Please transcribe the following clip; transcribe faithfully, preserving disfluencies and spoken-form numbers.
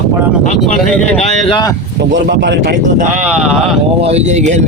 પગપાળાનો પગપાળા થઈ જાય ગાયે ગા. તો ગોર બાપાને ફાયદો થાય. હા, હા. મોં આવી જાય ઘેર.